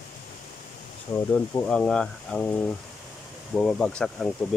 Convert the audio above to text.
So doon po ang bumabagsak ang tubig.